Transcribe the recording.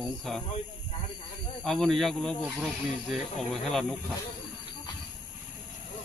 Wngkha. Aboni yagulo bo borokni je obohela nukha.